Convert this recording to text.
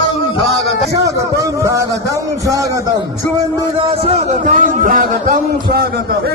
স্বাগতম স্বাগতম স্বাগতম স্বাগতম। শুভেন্দু দা স্বাগতম। স্বাগতম স্বাগতম।